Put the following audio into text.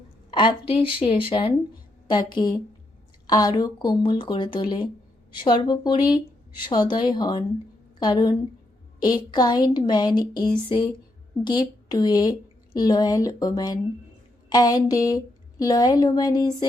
Appreciation তাকে আরও কোমল করে তোলে। সর্বোপরি সদয় হন, কারণ a kind man is a gift to a loyal woman and a loyal woman is a